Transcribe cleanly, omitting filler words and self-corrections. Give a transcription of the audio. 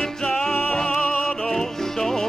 Down, oh, show.